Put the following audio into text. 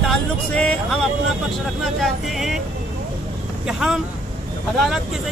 ताल्लुक से हम अपना पक्ष रखना चाहते हैं कि हम अदालत के।